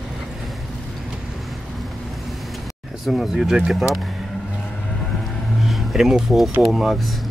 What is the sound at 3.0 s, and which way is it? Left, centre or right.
Speech, centre.